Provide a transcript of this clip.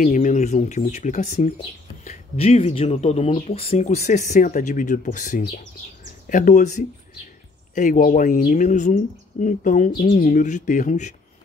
N menos 1 que multiplica 5. Dividindo todo mundo por 5, 60 dividido por 5 é 12, é igual a n menos 1, então o número de termos